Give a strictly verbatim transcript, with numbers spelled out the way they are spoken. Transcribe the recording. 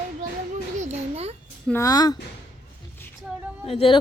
বড় মুরগি দেয় না? না, এই যে।